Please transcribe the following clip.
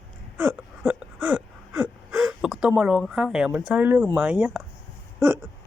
แล้วก็ต้องมาร้องไห้อะมันใช่เรื่องไหมอะ